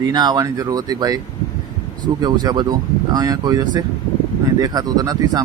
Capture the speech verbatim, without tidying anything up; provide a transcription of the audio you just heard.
ના આવવાની જરૂર હતી ભાઈ. શું કેવું છે આ બધું? અહીંયા કોઈ હશે? અહીં દેખાતું તો નથી સામે.